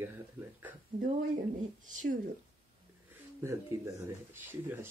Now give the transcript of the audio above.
なんか。どういう意味？シュール。なんて言うんだろうね。シュールは。